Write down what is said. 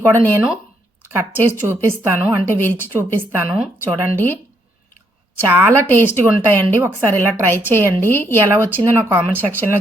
కూడా నేను కట్ చేసి చూపిస్తాను, అంటే విరిచి చూపిస్తాను చూడండి. చాలా టేస్టీగా ఉంటాయండి. ఒకసారి ఇలా ట్రై చేయండి. ఎలా వచ్చిందో నా కామెంట్ సెక్షన్లో.